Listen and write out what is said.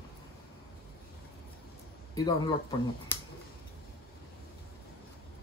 இதை அன்லாக் பண்ணும்.